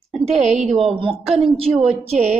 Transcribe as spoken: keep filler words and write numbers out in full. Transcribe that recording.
అంటే ఇది ఓ మొక్క నుంచి వచ్చే.